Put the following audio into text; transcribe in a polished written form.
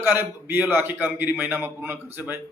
પ્રકારે બીએલઓ આખી કામગીરી મહિનામાં પૂર્ણ કરશે ભાઈ?